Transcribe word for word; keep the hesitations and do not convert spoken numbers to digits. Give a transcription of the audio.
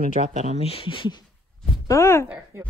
Gonna drop that on me. Ah. There.